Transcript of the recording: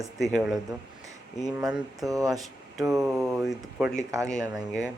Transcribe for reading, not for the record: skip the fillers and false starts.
ಜಾಸ್ತಿ ಹೇಳೋದು. ಈ ಮಂತು ಅಷ್ಟು ಇದು ಕೊಡಲಿಕ್ಕಾಗಲಿಲ್ಲ ನನಗೆ.